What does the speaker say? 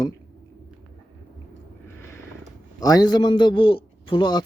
Aynı zamanda bu pulu.